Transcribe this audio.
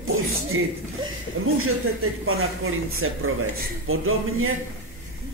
Pustit. Můžete teď pana Collinse provést po domě.